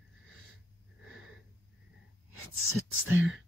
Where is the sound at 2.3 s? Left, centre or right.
Left.